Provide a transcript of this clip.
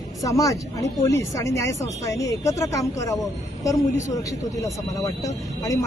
समाज आणि पोलीस आणि न्यायसंस्था यांनी एकत्र काम करावं तर मुली सुरक्षित होतील असं मला वाटतं. आणि.